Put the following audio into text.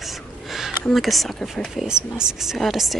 I'm like a sucker for face masks. I gotta stay.